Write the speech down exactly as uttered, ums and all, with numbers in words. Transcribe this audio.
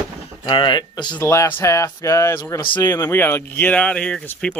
All right, this is the last half, guys. We're gonna see, and then we gotta get out of here because people.